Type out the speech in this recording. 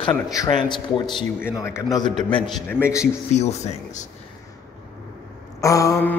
Kind of transports you in like another dimension. It makes you feel things.